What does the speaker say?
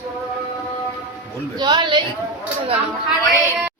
বলবে। জল এই কোথায় গেল?